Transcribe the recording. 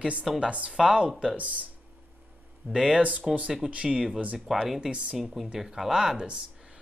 Questão das faltas, 10 consecutivas e 45 intercaladas.